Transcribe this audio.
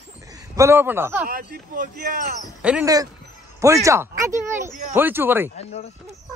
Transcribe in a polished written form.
വല്ല കുഴപ്പമുണ്ടോ? അതിനുണ്ട്. പൊളിച്ചാ? പൊളിച്ചു പറയും.